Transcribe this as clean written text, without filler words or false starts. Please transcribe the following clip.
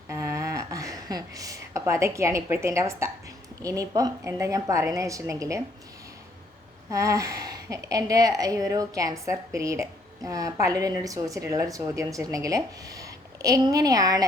അപ്പോൾ അതൊക്കെയാണ് ഇപ്പോഴത്തെ എൻ്റെ അവസ്ഥ. ഇനിയിപ്പം എന്താ ഞാൻ പറയുന്നത് വെച്ചിട്ടുണ്ടെങ്കിൽ, എൻ്റെ ഈ ഒരു ക്യാൻസർ പീരീഡ് പലരും എന്നോട് ചോദിച്ചിട്ടുള്ളൊരു ചോദ്യം എന്ന് വെച്ചിട്ടുണ്ടെങ്കിൽ, എങ്ങനെയാണ്